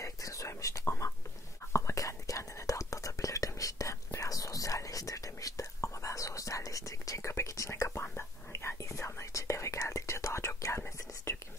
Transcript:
Gerektiğini söylemişti ama kendi kendine de atlatabilir demişti. Biraz sosyalleştir demişti. Ama ben sosyalleştirdikçe köpek içine kapandı. Yani insanlar için eve geldikçe daha çok gelmesini istiyor.